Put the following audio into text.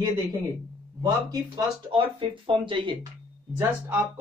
ये देखेंगे, वर्ब की फर्स्ट और फिफ्थ फॉर्म चाहिए, जस्ट आपको।